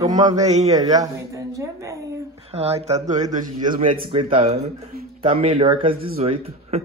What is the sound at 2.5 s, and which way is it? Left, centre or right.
A man's voice, right.